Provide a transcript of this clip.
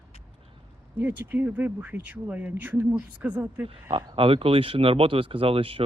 Я тільки вибухи чула, я нічого не можу сказати. А ви коли йшли на роботу, ви сказали, що